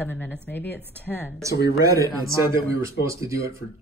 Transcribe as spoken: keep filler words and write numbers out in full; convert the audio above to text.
Seven minutes, maybe it's ten. So we read it and it said that we were supposed to do it for